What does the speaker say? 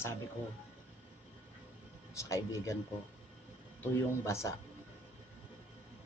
Sabi ko sa kaibigan ko, tuyong basa.